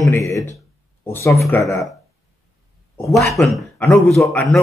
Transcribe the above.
Nominated or something like that. What happened? I know